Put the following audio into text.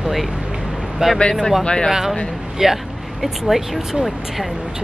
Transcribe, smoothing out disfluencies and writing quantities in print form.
Late. But we're gonna walk around. Yeah, it's light here till like 10, which